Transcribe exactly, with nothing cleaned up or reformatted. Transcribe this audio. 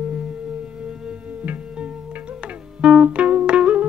(no speech)